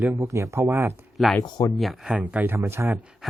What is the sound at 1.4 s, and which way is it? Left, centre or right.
Speech, left.